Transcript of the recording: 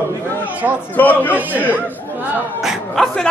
Talk your shit. I said.